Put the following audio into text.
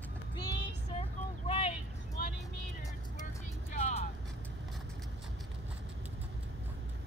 B, circle right, 20 meters, working job.